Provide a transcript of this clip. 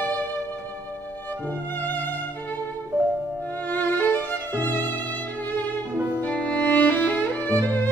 (no speech)